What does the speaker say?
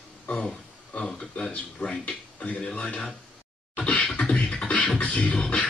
Oh, God, that is rank. I think I need to lie down.